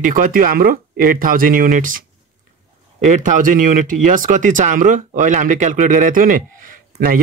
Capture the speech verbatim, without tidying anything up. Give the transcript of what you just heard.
कति हो हाम्रो eight thousand units eight thousand unit S कति छ हाम्रो अहिले हामीले क्यालकुलेट गरेको थियौँ नि।